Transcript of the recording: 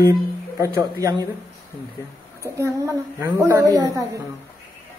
Pojok tiang itu. Pojok tiang mana? oh Yang tadi. Iya, tadi.